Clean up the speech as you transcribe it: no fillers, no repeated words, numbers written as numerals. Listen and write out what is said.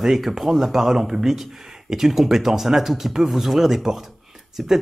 Que prendre la parole en public est une compétence, un atout qui peut vous ouvrir des portes. C'est peut-être